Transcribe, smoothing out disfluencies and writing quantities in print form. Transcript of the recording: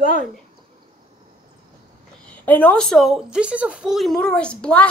Gun. And also, this is a fully motorized blast.